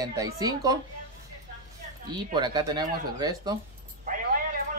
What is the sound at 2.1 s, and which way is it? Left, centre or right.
Speech, centre.